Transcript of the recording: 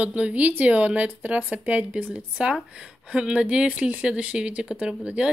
Одно видео, на этот раз опять без лица. Надеюсь, следующее видео, которое буду делать,